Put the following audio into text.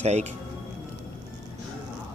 Take.